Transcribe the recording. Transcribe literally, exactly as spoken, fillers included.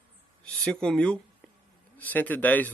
cinco mil cento e dez.